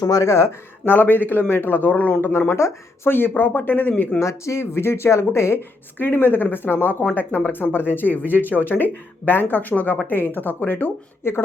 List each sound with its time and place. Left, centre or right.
0.2 s speech: left
0.9 s speech: left
2.6 s speech: left
3.1 s speech: left
4.2 s speech: left
6.0 s speech: left